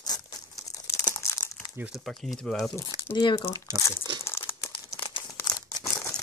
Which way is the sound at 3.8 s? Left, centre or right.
Left.